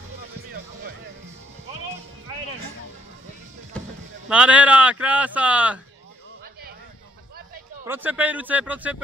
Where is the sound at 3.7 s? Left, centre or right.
Centre.